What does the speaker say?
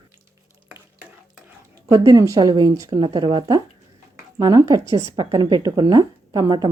కొద్ది నిమిషాలు వేయించుకున్న తర్వాత మనం కట్ చేసి పక్కన పెట్టుకున్న టమాటా.